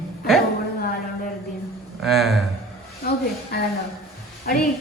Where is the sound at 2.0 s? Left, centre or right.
Centre.